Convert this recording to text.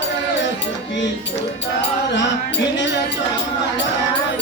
રે સખી સુતા રાણીને સમજાવજો.